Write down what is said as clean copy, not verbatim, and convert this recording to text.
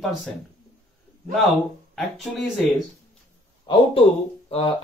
Now actually says how to.